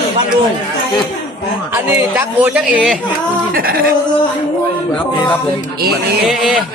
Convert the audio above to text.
บ้านลุง อันนี้จักโอจักเอ ครับ เอครับผม เอ เอ เอ